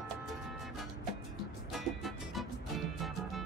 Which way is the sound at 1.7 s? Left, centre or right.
Centre.